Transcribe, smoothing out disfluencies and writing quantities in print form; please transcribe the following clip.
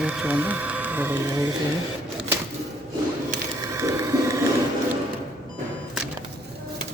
হচ্ছে বন্ধু, হয়ে গেছে।